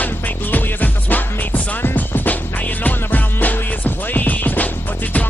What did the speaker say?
Fake Louie is at the swap meet, son. Now you know when the brown Louie is played. But you're drunk.